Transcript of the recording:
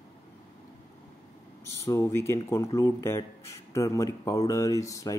So we can conclude that turmeric powder is